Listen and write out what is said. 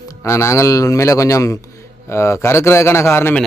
ஆனால் நாங்கள் உண்மையில் கொஞ்சம் கருக்கிறதுக்கான காரணம் என்ன?